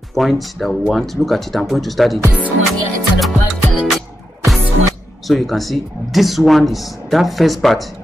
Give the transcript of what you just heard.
point that we want. Look at it, I'm going to start it. So you can see this one is that first part.